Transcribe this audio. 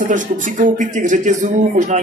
Trošku přikoupit těch řetězů, možná.